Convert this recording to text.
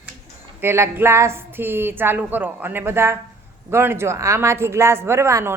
પેલા ગ્લાસથી ચાલુ કરો અને બધા ગણજો. આમાંથી ગ્લાસ ભરવાનો.